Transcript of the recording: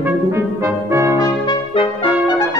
(no speech)